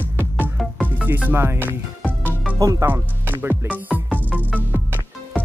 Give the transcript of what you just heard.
This is my hometown and birthplace.